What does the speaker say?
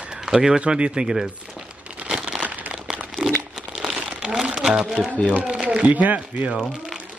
Okay, which one do you think it is? I have to feel. You can't feel.